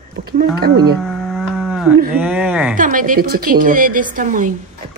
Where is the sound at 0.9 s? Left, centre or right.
Centre.